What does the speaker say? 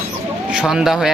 সন্ধ্যা হয়ে।